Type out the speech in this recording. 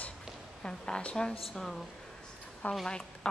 and fashion, so I like.